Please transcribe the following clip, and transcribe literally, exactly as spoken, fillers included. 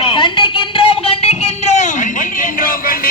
கண்டிக்கின்றோம், கண்டிக்கின்றோம். கண்டிக்கின்றோம்.